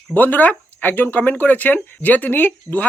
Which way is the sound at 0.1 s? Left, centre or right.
Left.